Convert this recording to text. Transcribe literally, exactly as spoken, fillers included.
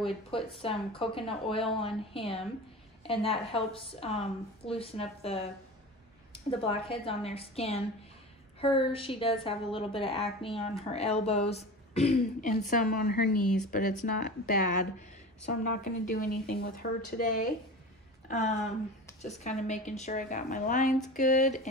Would put some coconut oil on him, and that helps um, loosen up the, the blackheads on their skin. Her, she does have a little bit of acne on her elbows and some on her knees, but it's not bad. So I'm not gonna do anything with her today. Um, just kinda making sure I got my lines good.